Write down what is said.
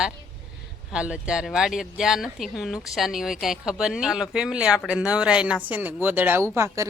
હાલો, ત્યારે વાડીએ જ્યાં નથી, હું નુકસાની હોય કાંઈ ખબર નહીં. હાલો ફેમિલી, આપણે નવરાઈના છે ને ગોદડા ઊભા કરી.